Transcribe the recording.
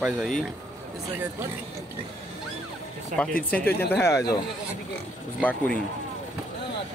Faz aí. A partir de R$ 180, ó. Os bacurinhos.